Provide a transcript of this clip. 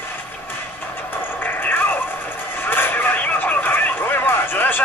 行くぞ。全ては命のために。